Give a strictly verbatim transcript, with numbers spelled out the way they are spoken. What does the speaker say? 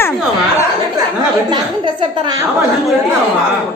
Dress எடுத்துறேன். ஆமா, நீங்க வெட்டுங்க மாமா.